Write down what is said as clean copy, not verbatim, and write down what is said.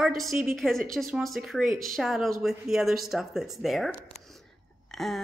Hard to see because it just wants to create shadows with the other stuff that's there.